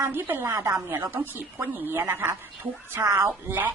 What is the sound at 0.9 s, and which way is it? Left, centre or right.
A woman's voice, right.